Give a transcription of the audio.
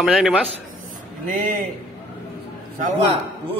Namanya ini, Mas? Ini salwa.